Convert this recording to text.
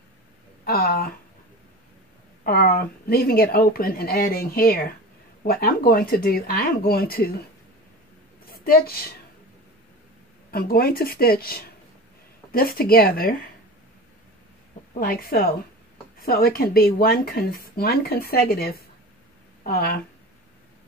Or leaving it open and adding hair. What I'm going to do, I'm going to stitch this together like so, so it can be one consecutive.